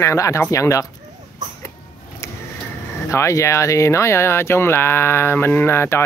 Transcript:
Năng đó anh không nhận được. Thôi giờ thì nói chung là mình trò.